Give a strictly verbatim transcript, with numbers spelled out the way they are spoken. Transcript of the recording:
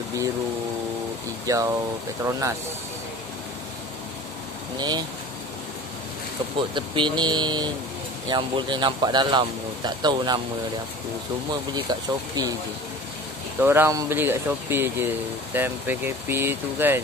Biru hijau Petronas. Ni kepuk tepi ni yang boleh nampak dalam tu. Tak tahu nama dia aku. Semua beli kat Shopee je. Kita orang beli kat Shopee je. Time P K P tu kan.